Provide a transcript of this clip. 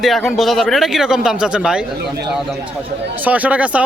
এখন বোঝা যাবে না। এটা কিরকম দাম চাচ্ছেন ভাই? 600 টাকা।